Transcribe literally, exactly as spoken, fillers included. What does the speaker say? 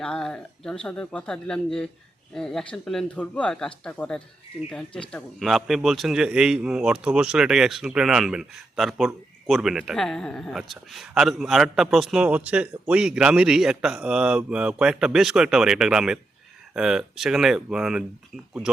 আর জনসাধারণের কথা দিলাম যে অ্যাকশন প্ল্যান ধরবো আর কাজটা করার চিন্তা চেষ্টা করবো। না, আপনি বলছেন যে এই উম, অর্থ বছর এটাকে অ্যাকশন প্ল্যানে আনবেন, তারপর করবেন এটা। হ্যাঁ হ্যাঁ হ্যাঁ। আচ্ছা, আর আরেকটা প্রশ্ন হচ্ছে, ওই গ্রামেরই একটা আহ, কয়েকটা বেশ কয়েকটা বাড়ি একটা গ্রামের, আহ, সেখানে মানে।